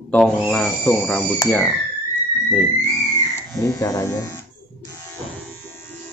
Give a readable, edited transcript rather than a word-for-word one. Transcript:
Tong langsung rambutnya. Nih, ini caranya.